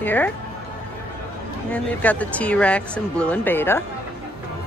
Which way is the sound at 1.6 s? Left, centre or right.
Centre.